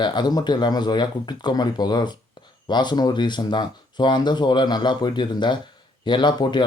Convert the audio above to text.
அது மட்டும் இல்லாமல் ஜோயா குக் வித் கோமாளி போக வாசன ஒரு ரீசன் தான். ஸோ அந்த ஷோவில் நல்லா போயிட்டு இருந்த எல்லா போட்டியாளர்களும்.